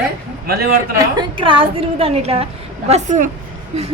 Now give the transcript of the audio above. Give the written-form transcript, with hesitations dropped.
మళ్ళీ పడుతున్నావు. క్రాస్ తిరుగుతాను ఇట్లా బస్సు.